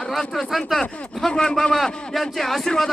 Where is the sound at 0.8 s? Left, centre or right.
Centre.